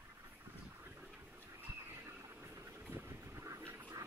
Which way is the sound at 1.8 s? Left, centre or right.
Right.